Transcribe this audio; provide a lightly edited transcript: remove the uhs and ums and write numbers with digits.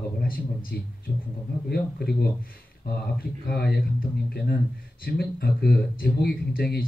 작업을 하신 건지 좀 궁금하고요. 그리고 아프리카의 감독님께는 질문, 그 제목이 굉장히.